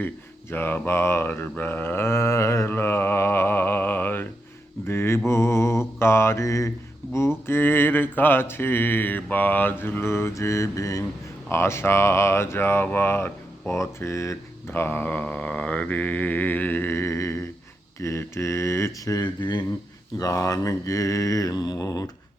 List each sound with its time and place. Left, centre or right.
0.5 s a sound: left
4.9 s mantra: left
6.0 s speech: left
7.4 s a sound: left
11.4 s speech: left
14.7 s a sound: left
18.0 s speech: left
19.2 s speech: left
20.1 s mantra: left